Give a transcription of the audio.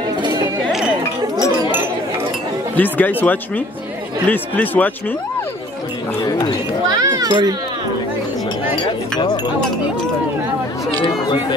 Please guys, watch me. Please, please watch me. Sorry.